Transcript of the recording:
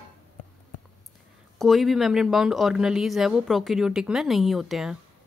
कोई भी membrane bound organelles है वो प्रोकैरियोटिक में नहीं होते हैं।